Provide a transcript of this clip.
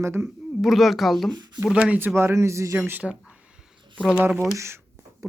Burada kaldım. Buradan itibaren izleyeceğim işte. Buralar boş.